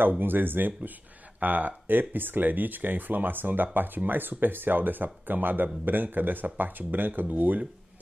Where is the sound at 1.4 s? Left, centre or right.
Right.